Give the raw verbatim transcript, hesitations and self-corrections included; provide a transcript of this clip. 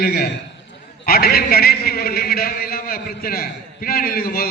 ஆட்டத்தின் கடைசி ஒரு நிமிடம். இல்லாம பிரச்சனை. பின்னாடி நில்லுங்க முதல்ல.